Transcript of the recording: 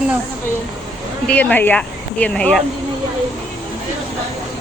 Ano? Hindi yun mahiya. Hindi yun mahiya. Hindi nahiya yun.